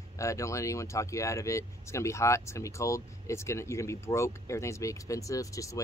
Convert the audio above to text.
Don't let anyone talk you out of it. It's going to be hot. It's going to be cold. You're going to be broke. Everything's going to be expensive, just the way.